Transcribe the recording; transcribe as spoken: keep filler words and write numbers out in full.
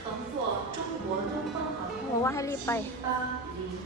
บอกว่าให้รีบไป